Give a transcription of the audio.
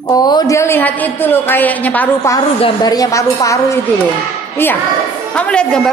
Oh, dia lihat itu loh, kayaknya paru-paru, gambarnya paru-paru itu loh. Iya. Kamu lihat gambar.